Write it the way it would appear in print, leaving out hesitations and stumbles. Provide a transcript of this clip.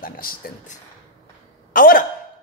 Dame asistente. Ahora,